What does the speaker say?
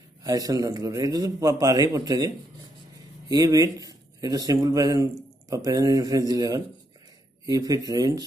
I shall not go. এইটোতো পাৰেই প্ৰত্যেকে। If it, এইটো চিম্পল প্ৰেজেণ্ট বা প্ৰেজেণ্ট ইনডিফিনিট দিলে হ'ল। If it rains.